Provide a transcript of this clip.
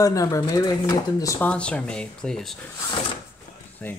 Number. Maybe I can get them to sponsor me, please.